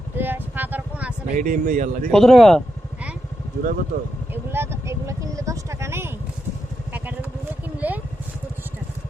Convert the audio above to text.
পাতার কোন আছে ভাই? এটি এমনি ইয়ার লাগে। কত টাকা? হ্যাঁ। জোড়া কত? এগুলা কিনলে 10 টাকা নেই, প্যাকেটের গুলো কিনলে 25 টাকা।